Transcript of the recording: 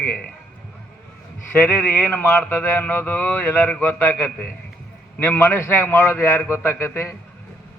ಶರೀರ ಏನು ಮಾಡ್ತದೆ ಅನ್ನೋದು ಎಲ್ಲರಿಗೂ ಗೊತ್ತಾಕತಿ. ನಿಮ್ಮ ಮನಸ್ಸಿನಾಗ ಮಾಡೋದು ಯಾರಿಗೆ ಗೊತ್ತಾಕತಿ?